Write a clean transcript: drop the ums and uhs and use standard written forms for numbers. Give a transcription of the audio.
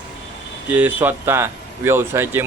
ते स्वतः व्यवसायाचे.